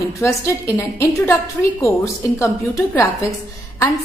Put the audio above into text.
Interested in an introductory course in computer graphics and